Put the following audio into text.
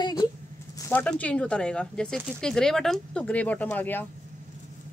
रहेगी, bottom change होता रहेगा। जैसे किसके ग्रे बटन तो ग्रे बॉटम आ गया।